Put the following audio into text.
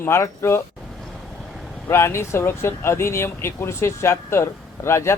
महाराष्ट्र प्राणी संरक्षण अधिनियम 1976 राज्यात.